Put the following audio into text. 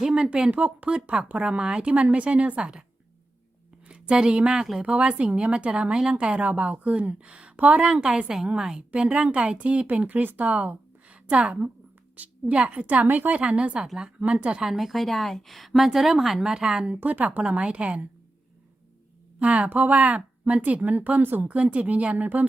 ที่มันเป็นพวกพืชผักผลไม้ที่มันไม่ใช่เนื้อสัตว์ จะดีมากเลย เพราะว่าสิ่งนี้มันจะทำให้ร่างกายเราเบาขึ้น เพราะร่างกายแสงใหม่เป็นร่างกายที่เป็นคริสตัล จะไม่ค่อยทานเนื้อสัตว์ละ มันจะทานไม่ค่อยได้ มันจะเริ่มหันมาทานพืชผักผลไม้แทน เพราะว่ามันจิตมันเพิ่มสูงขึ้นจิตวิญญาณมันเพิ่ม